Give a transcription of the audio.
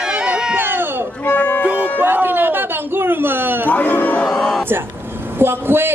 Akina baba nguruma. Kwa kweli.